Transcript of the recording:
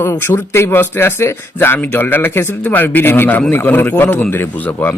শুরুতেই বসতে আছে যে আমি ঢলঢালা খিচুড়ি দেবো, আমি বিরিয়ানি আপনি কোনো কতক্ষণ ধরে বুঝাবো? আমি।